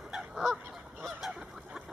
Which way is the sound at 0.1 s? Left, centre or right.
Centre.